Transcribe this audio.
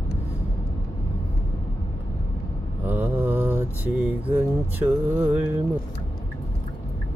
아직은 젊은.